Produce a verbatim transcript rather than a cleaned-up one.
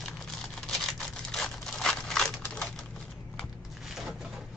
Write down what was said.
(no speech)